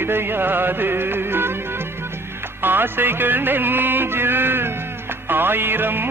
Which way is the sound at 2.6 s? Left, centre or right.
Right.